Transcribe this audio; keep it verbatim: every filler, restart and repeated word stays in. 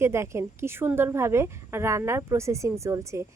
দেখেন কি সুন্দরভাবে রান্নার প্রসেসিং চলছে।